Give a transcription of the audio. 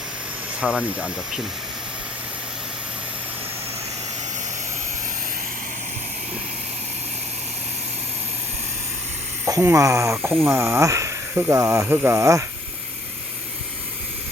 사람이 이제 안 잡히네. 콩아 콩아 흑아 흑아.